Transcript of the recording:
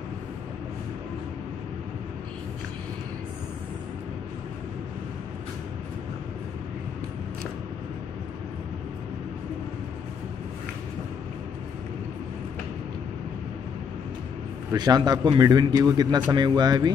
प्रशांत, आपको मिडविन किए हुए कितना समय हुआ है अभी?